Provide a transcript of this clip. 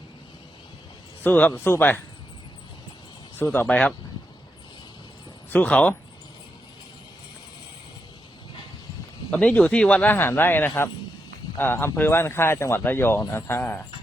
สู้ครับ สู้ไป สู้ต่อไปครับ สู้เขา ตอนนี้อยู่ที่วัดละหารไร่นะครับ อำเภอบ้านค่ายจังหวัดระยองนะถ้า